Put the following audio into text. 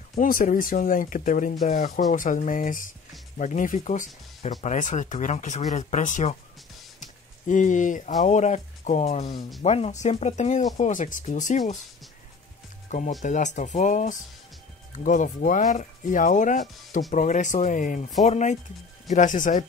Un servicio online que te brinda juegos al mes magníficos, pero para eso le tuvieron que subir el precio. Y ahora con, bueno, siempre ha tenido juegos exclusivos como The Last of Us, God of War y ahora tu progreso en Fortnite gracias a Epic.